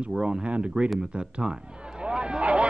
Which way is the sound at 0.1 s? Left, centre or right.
Centre.